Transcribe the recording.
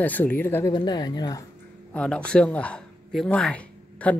Để xử lý được các cái vấn đề như là đọng xương ở phía ngoài thân.